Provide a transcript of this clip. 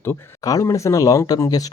ಕಾಳು ಮೆಣಸನ್ನು ಲಾಂಗ್ ಟರ್ಮ್ಗೆ.